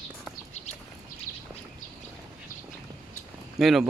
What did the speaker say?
Meron.